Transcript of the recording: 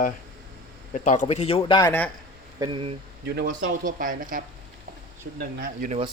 ไปต่อกับวิทยุได้นะฮะ เป็น Universal ทั่วไปนะครับ ชุดหนึ่งนะฮะ Universal.